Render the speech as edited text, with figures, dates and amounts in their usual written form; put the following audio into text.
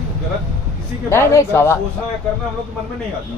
गलत किसी के बारे में गलत सोचना या करना हम लोग के मन में नहीं आता।